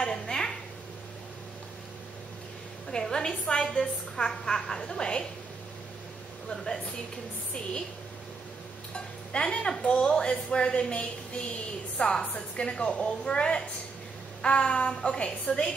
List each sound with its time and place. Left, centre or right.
0.0 s a sound: centre
2.9 s a woman's voice: centre
6.5 s a woman's voice: centre
8.9 s cowbell: left
10.0 s a woman's voice: left